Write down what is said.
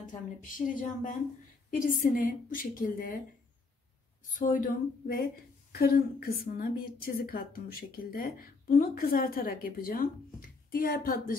Yöntemle pişireceğim ben. Birisini bu şekilde soydum ve karın kısmına bir çizik attım bu şekilde. Bunu kızartarak yapacağım. Diğer patlıcan.